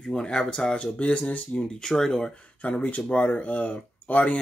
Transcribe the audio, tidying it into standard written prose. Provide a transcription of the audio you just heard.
If you want to advertise your business, you in Detroit or trying to reach a broader audience.